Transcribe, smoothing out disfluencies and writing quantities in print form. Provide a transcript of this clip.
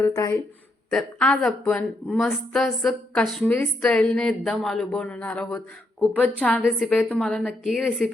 करत आहे. तर आज आपण मस्त असं काश्मीरी स्टाईलने दम आलू बनवणार आहोत. खूपच छान रेसिपी आहे, तुम्हाला नक्की रेसिपी.